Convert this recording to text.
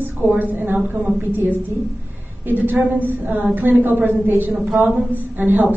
Course and outcome of PTSD. It determines clinical presentation of problems and helps.